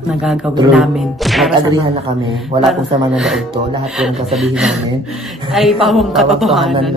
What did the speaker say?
Na gagawin namin. Nag-agreehan na kami. Wala pong sama ng loob to. Lahat po ng sasabihin namin ay pawang katotohanan.